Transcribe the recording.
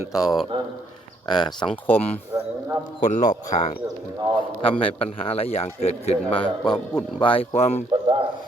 ต่อ สังคม คนรอบข้าง ทำให้ปัญหาหลายอย่างเกิดขึ้นมา ความวุ่นวายความ